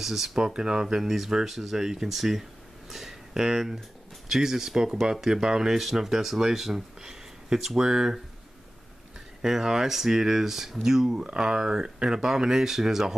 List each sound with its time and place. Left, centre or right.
0.0 s speech: centre
0.4 s speech: centre
2.9 s a sound: centre
4.3 s speech: centre
9.4 s speech: centre